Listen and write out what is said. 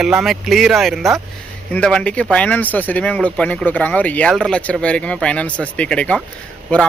எல்லாமே கிளியராக இருந்தால் இந்த வண்டிக்கு ஃபைனான்ஸ் வசதியுமே உங்களுக்கு பண்ணி கொடுக்குறாங்க. ஒரு 7.5 லட்ச ரூபாய் வரைக்குமே ஃபைனான்ஸ் வசதி கிடைக்கும். ஒரு